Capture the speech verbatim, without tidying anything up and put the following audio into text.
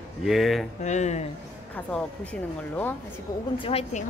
예. 네. 가서 보시는 걸로 하시고 오금치 화이팅.